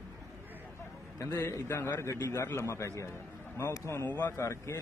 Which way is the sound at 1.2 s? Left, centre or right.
Left.